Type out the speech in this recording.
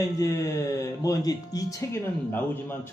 이제 뭐 이제 이 책에는 나오지만.